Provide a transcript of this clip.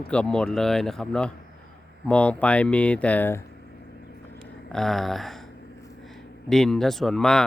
เกือบหมดเลยนะครับเนาะ มองไปมีแต่ ดินซะส่วนมาก